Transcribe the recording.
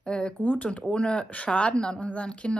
gut und ohne Schaden an unseren Kindern.